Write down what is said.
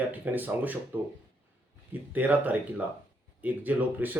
या ठिकाणी सांगू शकतो की 13 तारखेला एक जे लो प्रेशर.